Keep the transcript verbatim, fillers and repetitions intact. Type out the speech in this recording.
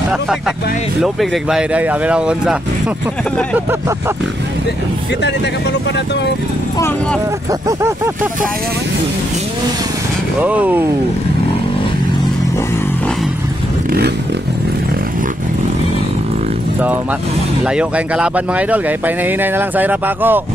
Lupig nagbayad. Lupig nagbayad ay. Amin ako unsa. Kita di taga-palupad na to. Oh. So, layo kayong kalaban mga idol, kay pahinay-hinay na lang sa hirap ako.